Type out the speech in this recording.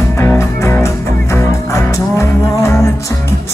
I don't want a ticket.